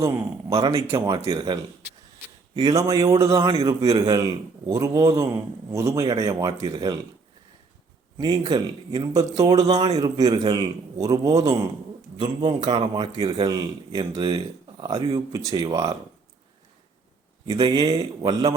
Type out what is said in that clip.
மரணிக்க மாட்டீர்கள். இளமையோடு தான் இருப்பீர்கள், ஒருபோதும் முதுமையடைய மாட்டீர்கள். நீங்கள் இன்பத்தோடு தான் இருப்பீர்கள், ஒருபோதும் துன்பம் காண மாட்டீர்கள் என்று அறிவிப்பு செய்வார். இதையே வல்ல.